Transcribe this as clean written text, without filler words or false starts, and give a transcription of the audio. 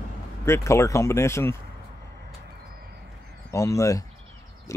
Great colour combination on the